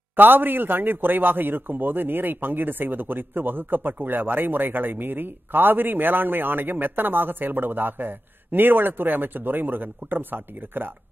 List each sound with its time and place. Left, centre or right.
0.1 s a man's voice: right